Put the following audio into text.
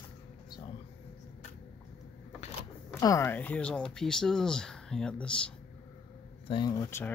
So, alright, here's all the pieces. I got this thing, which I